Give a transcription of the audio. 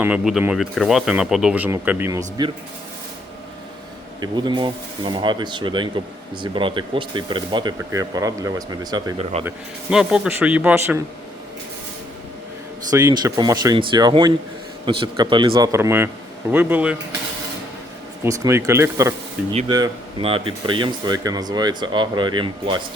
Ми будемо відкривати на подовжену кабіну збір і будемо намагатись швиденько зібрати кошти і придбати такий апарат для 80-ї бригади. Ну а поки що їбашим. Все інше по машинці огонь. Значить, каталізатор ми вибили. Впускний колектор їде на підприємство, яке називається Агроремпластик.